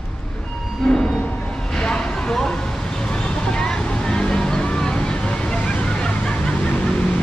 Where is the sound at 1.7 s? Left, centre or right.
Left.